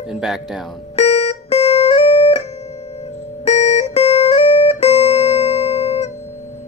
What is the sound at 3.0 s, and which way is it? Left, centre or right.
Guitar, left.